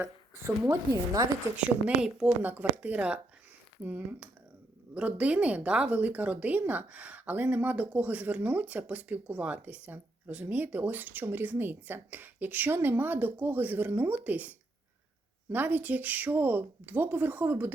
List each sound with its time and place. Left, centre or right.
0.7 s speech: right
1.5 s a woman's voice: centre
2.4 s speech: right
15.5 s speech: right